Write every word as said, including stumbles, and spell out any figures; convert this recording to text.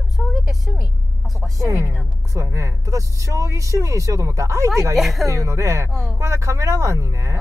将棋って趣味、あ、そうか、趣味になるの。うん、そうやね。ただ将棋趣味にしようと思ったら相手がいるっていうので、うん、この間カメラマンにね。